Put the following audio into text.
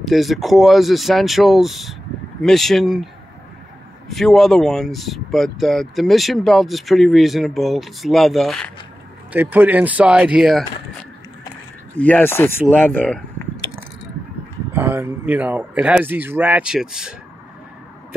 There's the Kors Essentials, Mission, a few other ones, but the Mission belt is pretty reasonable. It's leather. They put inside here, yes, it's leather. You know, it has these ratchets.